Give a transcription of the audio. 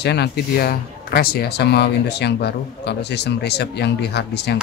Nanti dia crash ya sama Windows yang baru kalau sistem reset yang di harddisk yang.